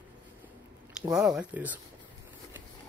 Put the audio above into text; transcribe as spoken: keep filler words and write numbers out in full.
I'm glad I like these.